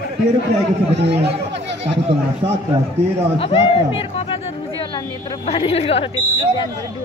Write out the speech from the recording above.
13 रहेको छ भने काठीखोला 17, 13 17। मेरो कपडा त रुज्यो होला नि, यत्रो पानीले गर्दा त्यत्रो बिहानभरि।